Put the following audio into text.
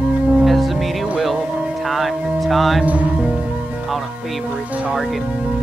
As the media will from time to time on a favorite target.